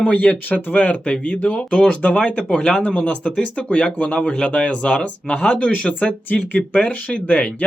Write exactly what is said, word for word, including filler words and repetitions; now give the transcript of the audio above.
Моє четверте відео. Тож давайте поглянемо на статистику, як вона виглядає зараз. Нагадую, що це тільки перший день. Я